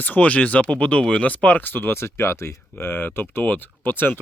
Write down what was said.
Схожий за побудовою на Spark 125. Тобто от по центру.